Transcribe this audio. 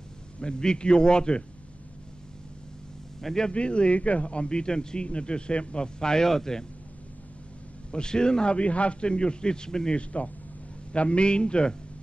Men vi gjorde det. Men jeg ved ikke, om vi den 10. december fejrer den. For siden har vi haft en justitsminister, der mente,